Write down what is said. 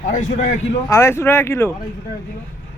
250 টাকা কিলো। 250 টাকা কিলো। 250 টাকা কিলো।